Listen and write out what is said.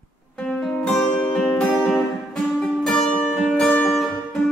(no speech)